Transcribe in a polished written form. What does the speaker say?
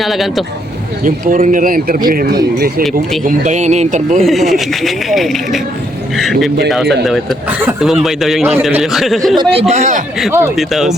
Halagaan to? Yung puro nila interview mo. English. 50. Bombay ang ini-interview mo. 50,000 daw ito. Bombay daw yung interview ko. Iba. 50,000.